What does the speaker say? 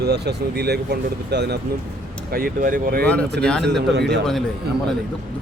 ദുരിതാശ്വാസ നിധിയിലേക്ക് ഫണ്ട് കൊടുത്തിട്ട് അതിനകത്തുനിന്നും കൈയിട്ട് വാരി കുറേ ഒരുപാട്. ഇപ്പം ഞാൻ എന്നിട്ട് വീഡിയോ പറഞ്ഞില്ലേ, ഞാൻ പറഞ്ഞില്ലേ, ഇത്.